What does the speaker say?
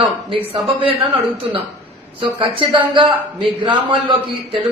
నీకు సబబేనా అని అడుగుతున్నాం. సో ఖచ్చితంగా మీ గ్రామాల్లోకి తెలుగు.